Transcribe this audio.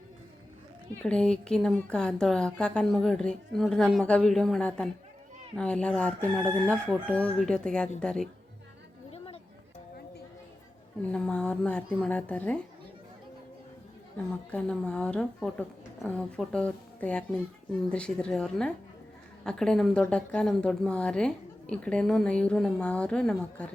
ಈ ಕಡೆ ಈಕಿ ನಮ್ಮ ಕಾಕನ ಮಗಳು ರೀ. ನೋಡ್ರಿ, ನನ್ನ ಮಗ ವೀಡಿಯೋ ಮಾಡತ್ತಾನ. ನಾವೆಲ್ಲರೂ ಆರತಿ ಮಾಡೋದನ್ನ ಫೋಟೋ ವೀಡಿಯೋ ತೆಗ್ಯಾತಿದ್ದಾರೆ. ನಮ್ಮ ಮಾವರ್ನ ಆರತಿ ಮಾಡತ್ತಾರ ರೀ. ನಮ್ಮ ಅಕ್ಕ, ನಮ್ಮ ಮಾವರು ಫೋಟೋ ತೆಗ್ಯಾಕೆ ನಿಂದ್ರಿಸಿದ್ರಿ ಅವ್ರನ್ನ. ಆ ಕಡೆ ನಮ್ಮ ದೊಡ್ಡ ಅಕ್ಕ, ನಮ್ಮ ದೊಡ್ಡ ಮಾವ ರೀ. ಈ ಕಡೆನೂ ಇವರು ನಮ್ಮ ಮಾವರು, ನಮ್ಮ ಅಕ್ಕ ರೀ.